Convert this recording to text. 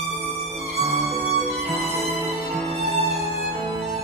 (no speech)